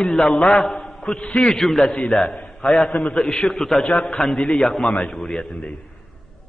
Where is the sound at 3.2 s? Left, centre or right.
Centre.